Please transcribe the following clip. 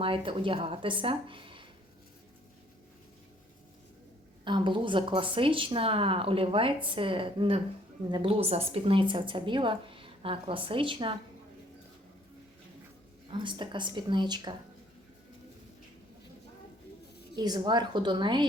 Маєте одягатися. Блуза класична, олівець, не блуза, а спідниця оця біла, класична. Ось така спідничка. І зверху до неї.